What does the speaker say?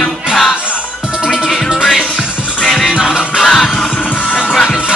Cops. We getting rich, standing on the block. And rockin'